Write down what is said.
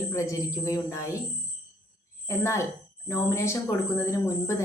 പ്രചരിക്കുകയുണ്ടായി. എന്നാൽ നോമിനേഷൻ കൊടുക്കുന്നതിന് മുൻപ്.